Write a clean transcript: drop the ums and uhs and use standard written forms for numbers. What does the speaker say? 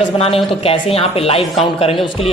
बनाने हो तो कैसे यहाँ पे लाइव काउंट करेंगे, उसके लिए।